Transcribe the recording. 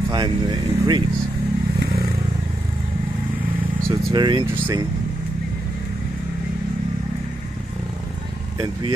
Time increase. So it's very interesting. And we